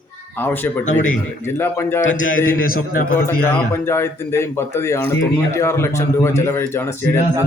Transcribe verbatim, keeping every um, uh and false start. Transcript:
ആവശ്യപ്പെട്ടിരിക്കുന്നത്. ജില്ലാ പഞ്ചായത്തിന്റെയും പഞ്ചായത്തിന്റെ സ്വപ്ന തൃക്കോട്ടം ഗ്രാമപഞ്ചായത്തിന്റെയും പദ്ധതിയാണ്. തൊണ്ണൂറ്റിയാറ് ലക്ഷം രൂപ ചെലവഴിച്ചാണ് സ്റ്റേഡിയത്തിന്റെ.